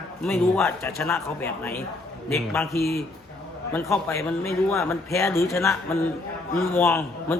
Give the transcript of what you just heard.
ไม่รู้ว่าจะชนะเขาแบบไหน เด็กบางที มันเข้าไปมันไม่รู้ว่ามันแพ้หรือชนะมันมองมัน